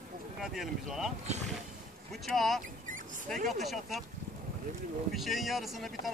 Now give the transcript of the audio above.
Ufkuna diyelim biz ona. Bıçağa tek atış atıp fişeğin yarısını bir tarafa.